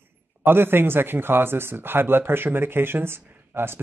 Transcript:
Other things that can cause this is high blood pressure medications,